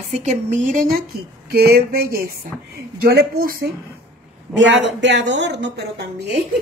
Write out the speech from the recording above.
Así que miren aquí, qué belleza. Yo le puse de adorno, pero también.